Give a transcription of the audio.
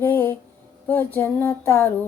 રે, ભજન તારું.